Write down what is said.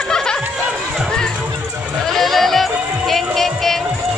เร็วเร็วเร็วเก่งเก่งเก่ง